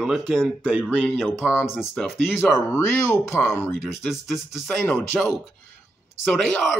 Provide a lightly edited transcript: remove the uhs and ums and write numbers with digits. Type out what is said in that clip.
Looking, they reading your palms and stuff. These are real palm readers. This ain't no joke. So they are.